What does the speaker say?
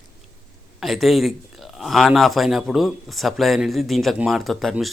అయితే ఇది on off అయినప్పుడు సప్లై అనేది దీంట్లోకి మారుతుంది.